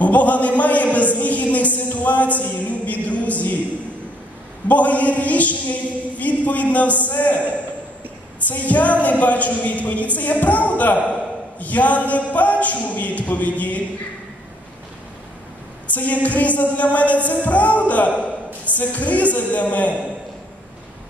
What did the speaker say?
У Бога немає безвихідних ситуацій, любі друзі. Бога є рішення і відповідь на все. Це я не бачу відповіді, це є правда. Я не бачу відповіді. Це є криза для мене, це правда. Це криза для мене.